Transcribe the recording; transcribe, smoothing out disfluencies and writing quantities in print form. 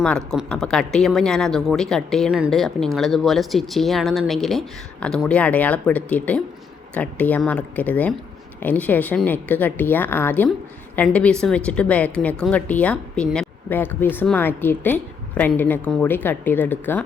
മറക്കും. അപ്പോൾ കട്ട് ചെയ്യുമ്പോൾ ഞാൻ അതും കൂടി കട്ട് ചെയ്യണുണ്ട്. അപ്പോൾ നിങ്ങളിതുപോലെ സ്റ്റിച്ച് ചെയ്യുകയാണെന്നുണ്ടെങ്കിൽ അതും കൂടി അടയാളപ്പെടുത്തിയിട്ട് കട്ട് ചെയ്യാൻ മറക്കരുത്. അതിന് ശേഷം നെക്ക് കട്ട് ചെയ്യുക. ആദ്യം രണ്ട് പീസും വെച്ചിട്ട് ബാക്ക് നെക്കും കട്ട് ചെയ്യുക. പിന്നെ ബാക്ക് പീസ് മാറ്റിയിട്ട് ഫ്രണ്ട് നെക്കും കൂടി കട്ട് ചെയ്തെടുക്കുക.